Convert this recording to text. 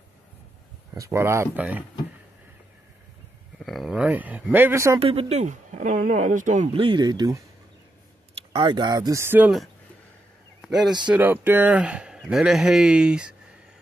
That's what I think. All right. Maybe some people do. I don't know. I just don't believe they do. All right, guys. This seal it. Let it sit up there. Let it haze.